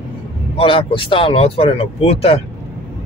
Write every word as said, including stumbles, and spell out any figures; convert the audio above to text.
Onako, stalno otvorenog puta.